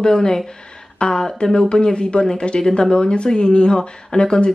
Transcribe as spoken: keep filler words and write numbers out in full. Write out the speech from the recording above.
Obilný. A ten byl úplně výborný, každý den tam bylo něco jiného a na konci.